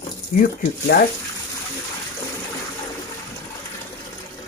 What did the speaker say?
Yük yükler.